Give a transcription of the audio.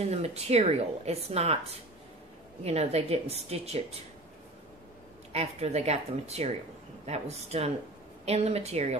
In the material. It's not, you know, they didn't stitch it after they got the material. That was done in the material.